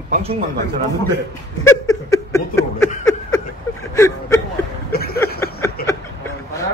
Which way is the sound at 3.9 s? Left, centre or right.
Centre.